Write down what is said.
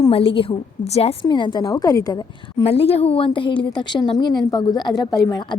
ಮಲ್ಲಿಗೆ ಹೂವು, ಜಾಸ್ಮಿನ್ ಅಂತ ನಾವು ಕರಿತೇವೆ. ಮಲ್ಲಿಗೆ ಹೂವು ಅಂತ ಹೇಳಿದ ತಕ್ಷಣ ನಮಗೆ ನೆನಪಾಗುವುದು ಅದರ ಪರಿಮಳ.